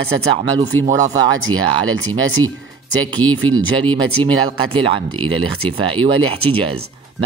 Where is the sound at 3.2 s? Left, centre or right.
Centre.